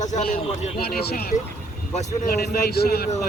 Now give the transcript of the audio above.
కళాశాల ఏర్పాటు చేసినటువంటి వ్యక్తి, బస్సుని వ్యవస్థ, జోగిని.